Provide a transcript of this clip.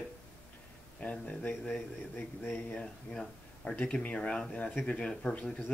And they you know, are dicking me around, and I think they're doing it purposely because